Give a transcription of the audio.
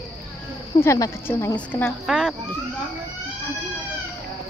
Anak kecil nangis kenapa?